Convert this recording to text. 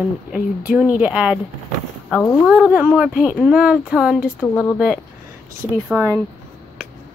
You do need to add a little bit more paint, not a ton, just a little bit. Should be fine.